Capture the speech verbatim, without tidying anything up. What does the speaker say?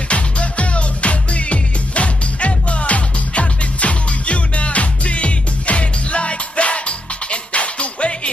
The elderly. Whatever happened to unity? It's like that, and that's the way.